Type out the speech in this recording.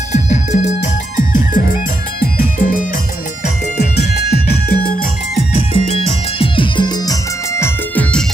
(no speech)